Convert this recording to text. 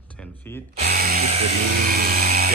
10 feet. The new.